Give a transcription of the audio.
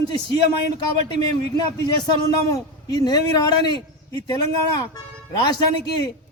నుంచి సీఎం అయిండు కాబట్టి మేము విజ్ఞప్తి చేస్తానున్నాము. ఈ నేవి రాడని ఈ తెలంగాణ రాష్ట్రానికి.